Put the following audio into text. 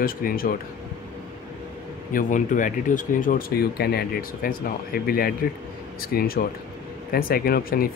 Your screenshot. You want to edit your screenshot, so you can edit. So friends, now I will edit screenshot. Friends, second option, if